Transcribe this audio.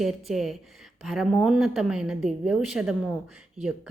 చేర్చే పరమోన్నతమైన దివ్యౌషధము యొక్క.